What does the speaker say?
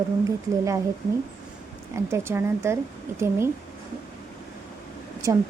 करून घेतलेले आहेत मी. आणि त्याच्यानंतर इथे मी चंपा.